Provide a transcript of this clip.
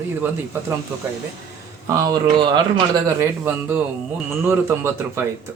ಇದು ಬಂದು 20 ಗ್ರಾಮ್ ತೂಕ ಇದೆ. ಅವರು ಆರ್ಡ್ರ್ ಮಾಡಿದಾಗ ರೇಟ್ ಬಂದು 390 ರೂಪಾಯಿ ಇತ್ತು.